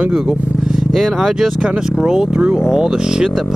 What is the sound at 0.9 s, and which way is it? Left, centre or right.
Speech, centre.